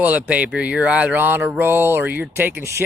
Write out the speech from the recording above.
Toilet paper, you're either on a roll or you're taking shit.